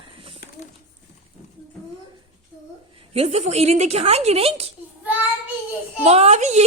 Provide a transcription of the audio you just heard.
Yusuf, o elindeki hangi renk? Mavi. Mavi.